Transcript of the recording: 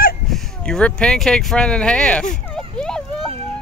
You ripped Pancake Friend in half.